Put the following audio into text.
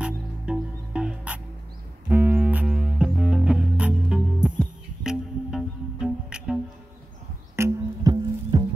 (no speech)